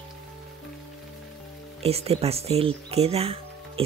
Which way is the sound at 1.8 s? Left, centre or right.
Centre.